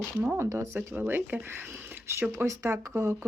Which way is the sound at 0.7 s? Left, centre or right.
Right.